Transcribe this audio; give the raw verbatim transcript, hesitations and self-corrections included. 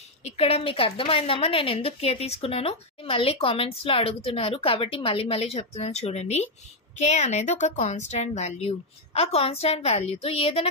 ఇక్కడ మీకు అర్థమైందమ్మా నేను ఎందుకు కే తీసుకున్నాను? మళ్ళీ కామెంట్స్లో అడుగుతున్నారు కాబట్టి మళ్ళీ మళ్ళీ చెప్తున్నాను చూడండి. కే అనేది ఒక కాన్స్టాంట్ వాల్యూ. ఆ కాన్స్టాంట్ వాల్యూతో ఏదైనా.